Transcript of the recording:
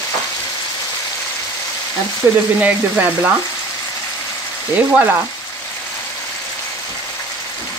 Un petit peu de vinaigre de vin blanc. Et voilà.